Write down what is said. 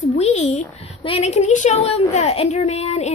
Landon, can you show him the Enderman?